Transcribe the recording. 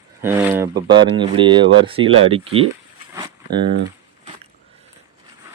இப்போ பாருங்கள், இப்படி வரிசையில் அடுக்கி.